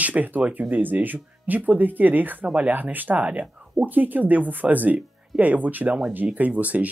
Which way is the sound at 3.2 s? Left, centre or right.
Right.